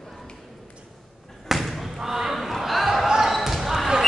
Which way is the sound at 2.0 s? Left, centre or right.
Centre.